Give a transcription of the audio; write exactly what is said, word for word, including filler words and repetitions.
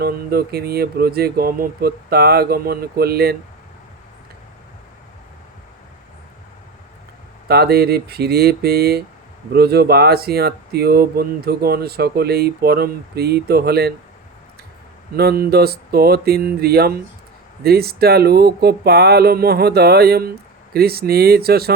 নন্দকে নিয়ে ব্রজে গম প্রত্যাগমন করলেন। তাদের ফিরে পেয়ে ব্রজবাসী আত্মীয় বন্ধুগণ সকলেই পরম প্রীত হলেন। নন্দস্ততীন্দ্রিয়ম দৃষ্টা লোকপাল মহোদয়ম কৃষ্ণে চ।